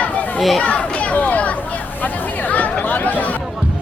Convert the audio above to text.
예.